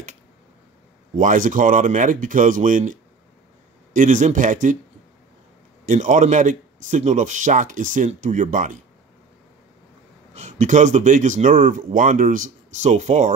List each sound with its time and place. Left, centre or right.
1.1 s speech: right
5.9 s speech: right
10.3 s speech: right